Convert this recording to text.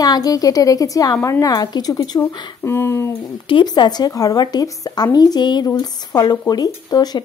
আগেই কেটে রেখেছি। আমার না কিছু কিছু টিপস আছে, ঘরোয়া টিপস, আমি যেই রুলস ফলো করি তো সেটা।